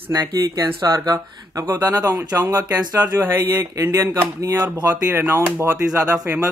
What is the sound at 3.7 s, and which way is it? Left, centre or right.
Speech, right.